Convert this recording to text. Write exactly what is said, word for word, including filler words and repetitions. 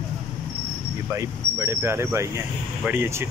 ये भाई बड़े प्यारे भाई हैं, बड़ी अच्छी।